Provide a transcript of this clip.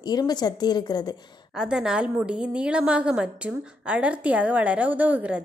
இரும்பு சத்து இருக்கிறது. அதனால் முடி நீளமாக மற்றும் அடர்த்தியாக வளர உதவுகிறது.